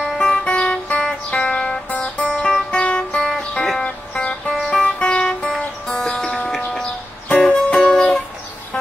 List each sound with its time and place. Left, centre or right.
0.0 s music: centre
4.5 s music: centre
4.8 s music: centre
6.5 s a sound: centre
7.4 s music: centre